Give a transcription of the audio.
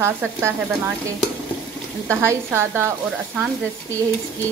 खा सकता है बना के। इंतहाई सादा और आसान रेसिपी है इसकी।